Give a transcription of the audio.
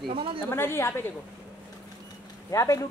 तमन्ना जी यहाँ पे देखो, यहाँ पे।